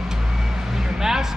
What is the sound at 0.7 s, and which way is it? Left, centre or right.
Music, centre.